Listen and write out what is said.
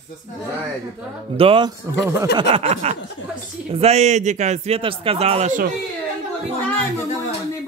За Едіка. Да? За Едіка. Света ж сказала, що Ми його вітаємо, ми його не.